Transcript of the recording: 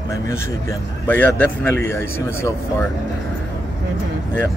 My music, and but yeah, definitely I see myself far. Yeah.